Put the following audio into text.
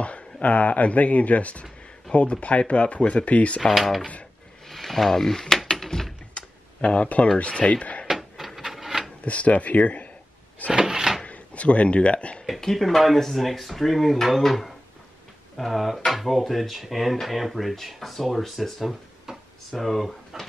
I'm thinking just hold the pipe up with a piece of plumber's tape, this stuff here. So let's go ahead and do that. Keep in mind this is an extremely low voltage and amperage solar system, so